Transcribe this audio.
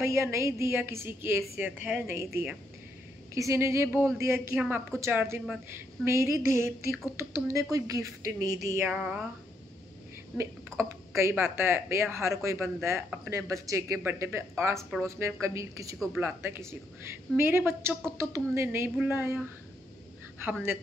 भैया नहीं दिया, किसी की हैसियत है नहीं दिया। किसी ने ये बोल दिया कि हम आपको 4 दिन बाद, मेरी देवती को तो तुमने कोई गिफ्ट नहीं दिया। अब कई बात है भैया, हर कोई बंदा है अपने बच्चे के बर्थडे पे आस पड़ोस में कभी किसी को बुलाता है, किसी को। मेरे बच्चों को तो तुमने नहीं बुलाया, हमने।